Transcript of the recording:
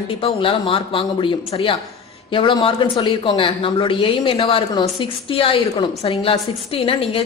கண்டிப்பா உங்களால மார்க் வாங்க முடியும். சரியா? எவ்வளவு மார்க்னு சொல்லியிருக்கோங்க. நம்மளோட எய்ம் என்னவா இருக்கணும்? 60ஆ இருக்கணும். சரிங்களா? 60னா நீங்க